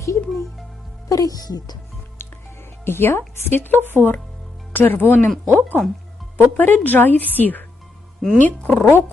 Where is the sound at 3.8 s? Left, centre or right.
Right.